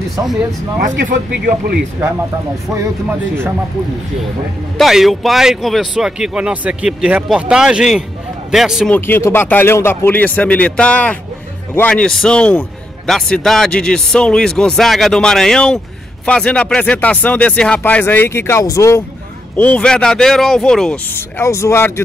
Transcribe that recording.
Mesmo, senão. Mas quem foi que pediu a polícia? Vai matar nós. Foi eu que mandei chamar a polícia. Tá aí, o pai conversou aqui com a nossa equipe de reportagem, 15º Batalhão da Polícia Militar, guarnição da cidade de São Luís Gonzaga do Maranhão, fazendo a apresentação desse rapaz aí que causou um verdadeiro alvoroço. É usuário de